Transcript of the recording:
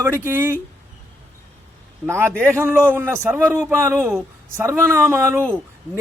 ఎవడికి? నా దేహంలో ఉన్న సర్వరూపాలు సర్వనామాలు.